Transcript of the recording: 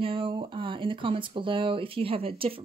Know in the comments below if you have a different